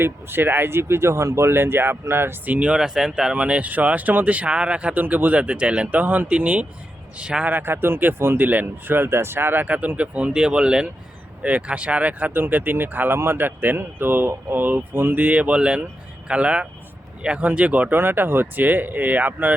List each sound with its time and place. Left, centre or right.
0.0 s speech: right
2.5 s speech: right
3.3 s speech: right
7.4 s speech: right
9.6 s speech: right